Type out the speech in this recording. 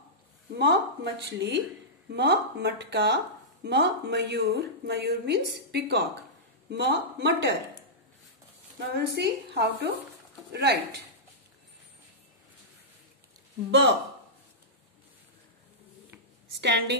M machli, M matka, M mayur, mayur means peacock, M matar. Now we'll see how to write. B. Standing.